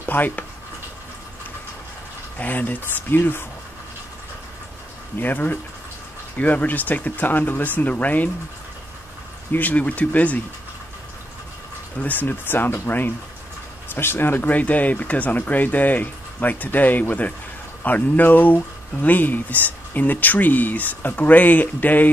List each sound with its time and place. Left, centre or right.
0.0 s speech: left
2.3 s speech: left
5.2 s speech: left
9.5 s speech: left
12.0 s speech: left